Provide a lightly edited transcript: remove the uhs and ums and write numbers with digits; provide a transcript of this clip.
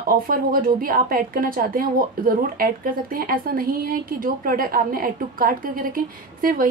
Offer होगा, जो भी आप ऐड करना चाहते हैं वो ज़रूर ऐड कर सकते हैं। ऐसा नहीं है कि जो प्रोडक्ट आपने add to cart करके रखें सिर्फ वही।